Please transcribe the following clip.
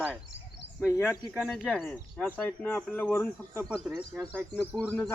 आहे. मग ह्या ठिकाणी जे आहे, ह्या साईडनं आपल्याला वरून फक्त पत्रे, ह्या साईडनं पूर्ण.